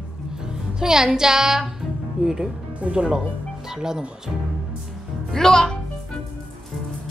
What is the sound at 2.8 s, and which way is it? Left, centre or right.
Speech, right.